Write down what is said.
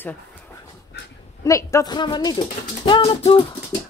Nee, dat gaan we niet doen. Daar naartoe.